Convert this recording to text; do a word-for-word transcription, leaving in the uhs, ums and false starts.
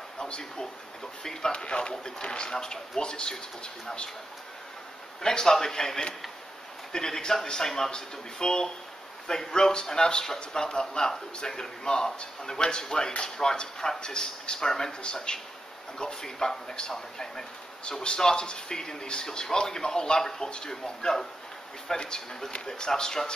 That was the important thing. They got feedback about what they'd done as an abstract. Was it suitable to be an abstract? The next lab they came in, they did exactly the same lab as they'd done before. They wrote an abstract about that lab that was then going to be marked, and they went away to write a practice experimental section and got feedback the next time they came in. So we're starting to feed in these skills. So rather than give them a whole lab report to do in one go, we fed it to them in little bits, abstracts,